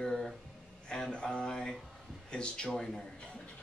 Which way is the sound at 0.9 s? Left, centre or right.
Centre.